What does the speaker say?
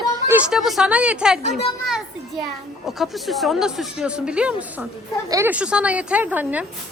İşte bu sana yeter diyeyim. Odama asacağım. O kapı süsü, onu da süslüyorsun biliyor musun? Elif şu sana yeterdi annem.